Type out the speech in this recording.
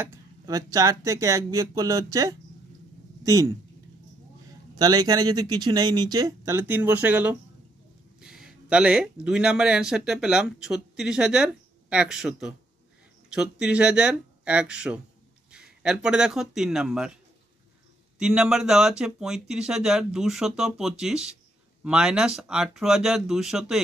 এবার 4 থেকে 1 বিয়োগ করলে হচ্ছে 3। তাহলে এখানে যেহেতু কিছু নেই নিচে, তাহলে 3 বসে গেল। তাহলে 2 নম্বরের অ্যান্সারটা পেলাম 36,100, 36,100। এরপরে দেখো 3 নাম্বার, 3 নাম্বার দেওয়া আছে 35,225 মাইনাস 18,200।